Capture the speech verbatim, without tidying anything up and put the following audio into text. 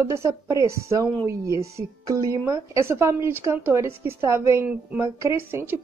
Toda essa pressão e esse clima, essa família de cantores que estava em uma crescente.